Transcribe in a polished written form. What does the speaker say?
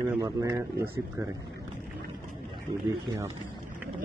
में मरने नसीब करे। ये देखिए आप।